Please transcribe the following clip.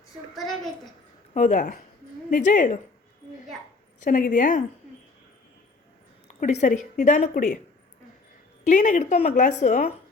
Super ಆಗೈತೆ. ಹೌದಾ? ನಿಜ ಹೇಳು. ನಿಜ. ಚೆನ್ನಾಗಿದೆಯಾ? ಕುಡಿ ಸರಿ, ನಿಧಾನ ಕುಡಿ. ಕ್ಲೀನಾಗಿ ಇಟ್ಕೊಮ್ಮ ಗ್ಲಾಸು.